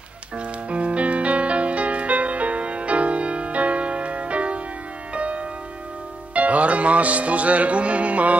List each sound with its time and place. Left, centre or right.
0.4 s music: right